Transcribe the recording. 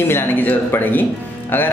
मिलाने की ज़रूरत पड़ेगी। अगर